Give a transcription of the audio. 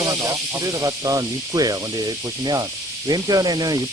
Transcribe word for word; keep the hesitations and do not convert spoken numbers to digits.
지도에서 봤던 입구예요. 근데 여기 보시면 왼편에는.